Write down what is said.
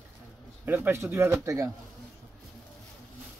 এটার প্রাইসটা 2000 টাকা।